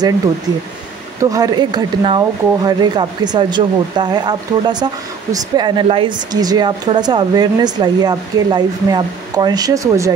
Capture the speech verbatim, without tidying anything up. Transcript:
होती है। तो हर एक घटनाओं को, हर एक आपके साथ जो होता है, आप थोड़ा सा उस पर एनालाइज कीजिए, आप थोड़ा सा अवेयरनेस लाइए आपके लाइफ में, आप कॉन्शियस हो जाइए।